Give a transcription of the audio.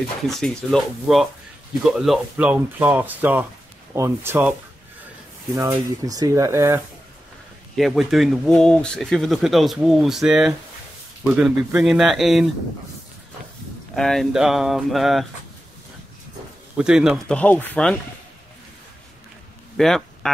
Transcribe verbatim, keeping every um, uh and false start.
As you can see, it's a lot of rot. You've got a lot of blown plaster on top. You know, you can see that there. Yeah, we're doing the walls. If you ever look at those walls there, we're gonna be bringing that in. And um, uh, we're doing the, the whole front. Yeah.